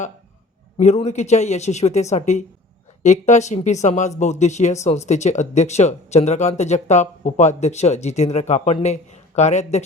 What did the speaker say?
मिरवणुकीच्या यशस्वीतेसाठी एकता शिंपी समाज बहुउद्देशीय संस्थेचे अध्यक्ष चंद्रकांत जगताप, उपाध्यक्ष जितेंद्र कापडणे, कार्याध्यक्ष.